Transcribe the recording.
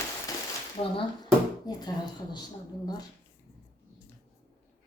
Bana yeter arkadaşlar bunlar.